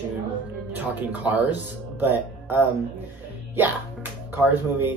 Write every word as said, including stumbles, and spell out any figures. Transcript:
Talking Cars, but um, yeah, Cars movie.